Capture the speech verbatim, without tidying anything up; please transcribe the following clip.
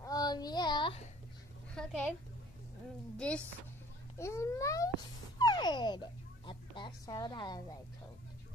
Um, yeah. Okay. This is my third episode, as I told.